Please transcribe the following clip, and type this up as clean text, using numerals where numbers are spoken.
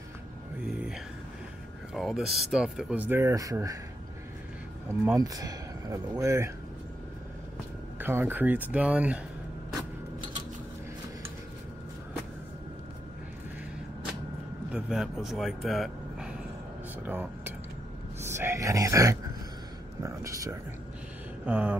We got all this stuff that was there for a month out of the way. Concrete's done. The vent was like that, so don't say anything. No, I'm just joking.